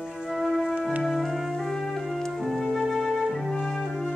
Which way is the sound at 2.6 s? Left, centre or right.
Centre.